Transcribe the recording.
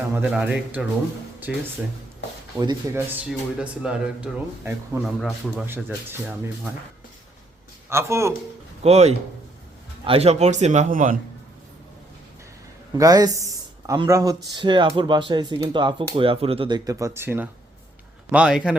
আমাদের আরেকটা রুম, ঠিক আছে? ওই দিক থেকে আসছি, ওইটা ছিল আরো একটা রুম। এখন আমরা আপুর বাসায় যাচ্ছি, আমি ভাই। আপু কই? আইসা পড়ছি মেহমান। গাইস, আমরা হচ্ছে আপুর বাসায় এসেছি, কিন্তু আপু কই? আপুরে তো দেখতে পাচ্ছি না। মা এখানে।